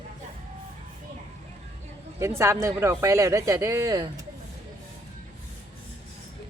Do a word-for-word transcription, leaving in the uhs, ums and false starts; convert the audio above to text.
เห็นสามหนึ่งมันออกไปแล้วเด้อจ้ะเด้อ